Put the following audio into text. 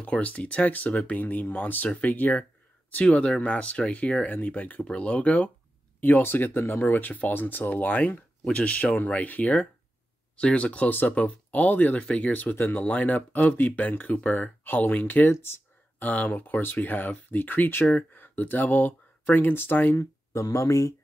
Of course, the text of it being the monster figure, two other masks right here, and the Ben Cooper logo. You also get the number which it falls into the line, which is shown right here. So here's a close-up of all the other figures within the lineup of the Ben Cooper Halloween Kids. Of course, we have the Creature, the Devil, Frankenstein, the Mummy,